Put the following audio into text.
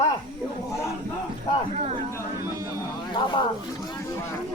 ஆமா.